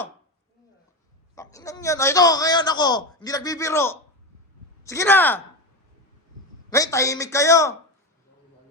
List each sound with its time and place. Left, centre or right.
1.4 s a man's voice: centre
6.7 s a man's voice: centre